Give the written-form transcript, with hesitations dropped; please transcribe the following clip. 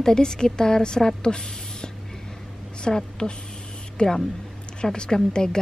Tadi sekitar 100 gram mentega.